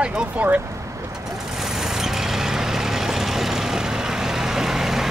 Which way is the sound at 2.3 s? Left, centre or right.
Centre.